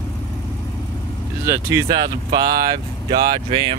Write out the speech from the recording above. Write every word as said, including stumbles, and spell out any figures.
This is a two thousand five Dodge Ram.